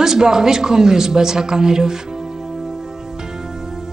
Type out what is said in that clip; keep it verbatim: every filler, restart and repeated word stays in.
Դու զբաղվիր քո մյուս բացականերով։